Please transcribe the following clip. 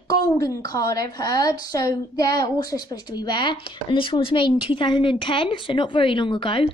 Golden card, I've heard, so they're also supposed to be rare. And this one was made in 2010, so not very long ago.